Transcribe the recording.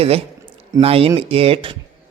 ಇದೆ 98.